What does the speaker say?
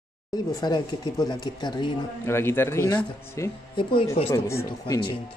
Poi puoi fare anche tipo la chitarrina. La chitarrina, questa. Sì. E poi questo punto qua al centro.